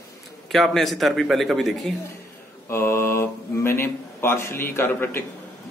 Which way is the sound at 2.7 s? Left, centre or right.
Left.